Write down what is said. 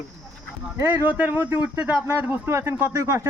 এই রোদের মধ্যে উঠতে তো আপনারা বুঝতে পারছেন কতই কষ্ট।